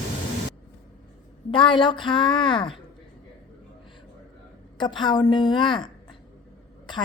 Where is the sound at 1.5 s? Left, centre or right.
Left.